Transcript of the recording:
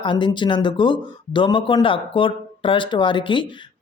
అందించినందుకు Domakonda court trust వారికి.